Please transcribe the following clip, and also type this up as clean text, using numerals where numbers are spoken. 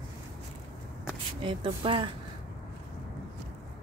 Ito pa.